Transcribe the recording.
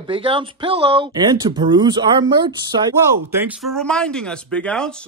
Big Ounce pillow. And to peruse our merch site. Whoa, thanks for reminding us, Big Ounce.